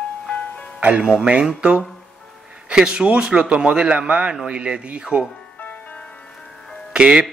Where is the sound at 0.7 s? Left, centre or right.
Right.